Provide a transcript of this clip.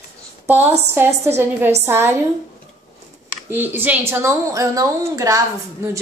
Pós-festa de aniversário. E, gente, eu não gravo no dia.